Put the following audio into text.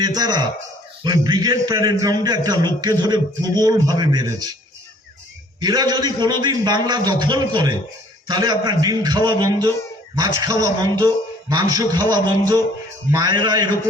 নেতারা ওই brigade parade গ্রাউন্ডে একটা লোককে ধরে প্রবলভাবে মেরেছে। এরা যদি কোনোদিন বাংলা দখল করে, তাহলে আপনার ডিম খাওয়া বন্ধ, মাছ খাওয়া বন্ধ, মাংস খাওয়া বন্ধ, মায়েরা এরকম।